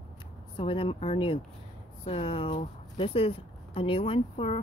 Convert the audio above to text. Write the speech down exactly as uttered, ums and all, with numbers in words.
Some of them are new. So this is a new one for